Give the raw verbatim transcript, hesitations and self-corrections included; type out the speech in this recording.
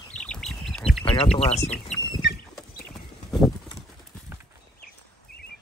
All right, I got the last one.